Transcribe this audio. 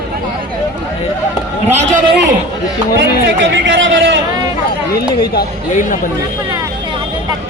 राजा भाऊ, पंच कमी करा बरं. येईल ना पण.